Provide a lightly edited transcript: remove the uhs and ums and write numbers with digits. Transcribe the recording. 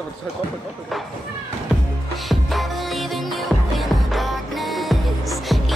Halt drauf, halt drauf, halt drauf. Never leaving you in the darkness.